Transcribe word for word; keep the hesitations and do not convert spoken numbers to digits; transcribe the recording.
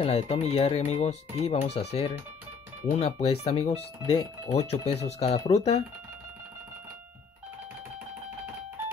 En la de Tom y Jerry, amigos, y vamos a hacer una apuesta, amigos, de ocho pesos cada fruta.